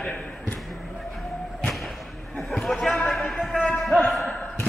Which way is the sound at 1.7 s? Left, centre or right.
Centre.